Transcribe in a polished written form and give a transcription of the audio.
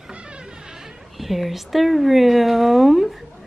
Here's the room.